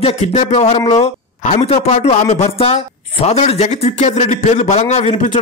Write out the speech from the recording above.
Kidnap వ్యవహారంలో ఆమెతో పాటు ఆమె భర్త సోదరుడు జగత్ విఖ్యాత్ రెడ్డి పేర్లు బలంగా వినిపించడం.